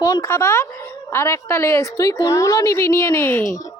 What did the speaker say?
কোন খাবার আর একটা লেস। তুই কোনগুলো নিবি নিয়ে নে।